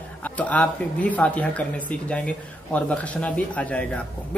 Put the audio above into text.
तो आप भी फातिहा करने सीख जाएंगे और बख्शना भी आ जाएगा आपको।